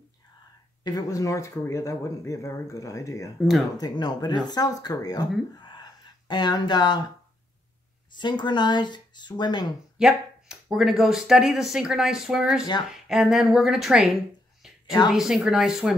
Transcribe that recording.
If it was North Korea, that wouldn't be a very good idea. No. I don't think, no, but it's South Korea. And synchronized swimming. Yep. We're going to go study the synchronized swimmers. Yeah. And then we're going to train to be synchronized swimmers.